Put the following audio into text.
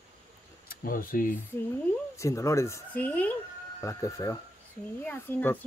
Oh, sí. Sí. Sin dolores. Sí. Hola, qué feo. Sí, así nació.